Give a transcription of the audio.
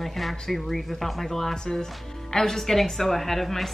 I can actually read without my glasses. I was just getting so ahead of myself.